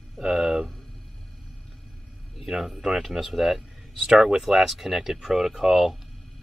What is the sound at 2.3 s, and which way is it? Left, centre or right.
Speech, centre.